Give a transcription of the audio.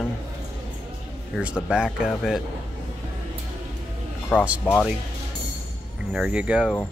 Here's the back of it. Crossbody. And there you go.